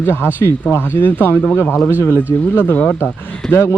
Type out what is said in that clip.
যে হাসি, তোমার হাসিতে তো আমি তোমাকে ভালোবেসে ফেলেছি, বুঝলে তো ব্যাপারটা। যাই হোক।